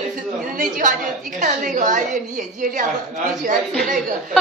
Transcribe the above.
你的那句话就一看到那个，哎呀，你眼睛就亮了，你喜欢吃那个。